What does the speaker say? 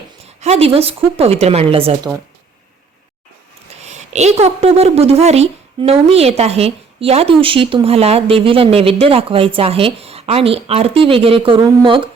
हा दिवस खूप पवित्र मानला जातो. 1 ऑक्टोबर बुधवारी नवमी येत आहे. या दिवशी तुम्हाला देवीला नैवेद्य दाखवायचा आहे आणि आरती वगैरे करून मग.